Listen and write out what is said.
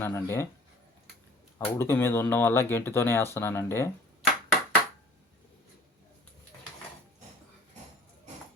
ఆ ఉడుకు మీద ఉండడం వల్ల గెంటితోనే వేస్తున్నానండి.